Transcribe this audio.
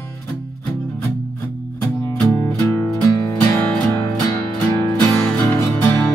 (no speech)